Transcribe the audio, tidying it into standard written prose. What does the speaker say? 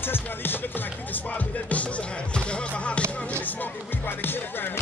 Test me, I leave you looking like you just swallowed Edward Scissorhands. The herb how they herb they smoking weed by the kilogram.